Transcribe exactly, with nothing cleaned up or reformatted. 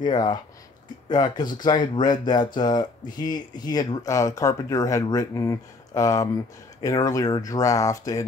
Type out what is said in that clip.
Yeah, because uh, because I had read that uh, he he had uh, Carpenter had written um, an earlier draft and.